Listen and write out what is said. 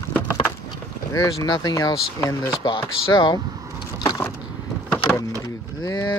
There's nothing else in this box, so go ahead and do this.